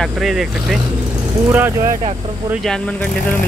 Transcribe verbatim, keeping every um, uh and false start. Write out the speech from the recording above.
Tractor ये देख सकते हैं, पूरा जो है ट्रैक्टर पूरी जेन्युइन कंडीशन में।